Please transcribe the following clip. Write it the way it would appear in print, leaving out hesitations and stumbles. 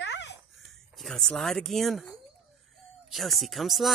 You gonna slide again? Josie, come slide.